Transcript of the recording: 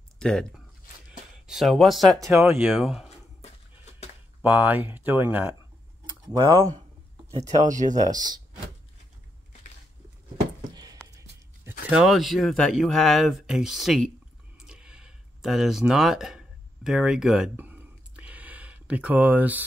Did. So what's that tell you by doing that? Well, it tells you this. It tells you that you have a seat that is not very good, because